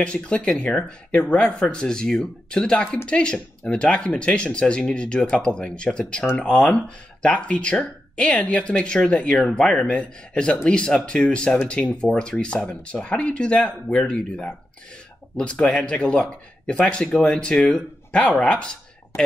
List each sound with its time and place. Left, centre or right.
0.0 s speech: left
11.2 s speech: left